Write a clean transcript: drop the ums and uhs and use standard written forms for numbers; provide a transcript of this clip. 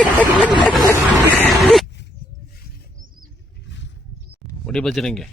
ಹೊಡಿ Bajrangi.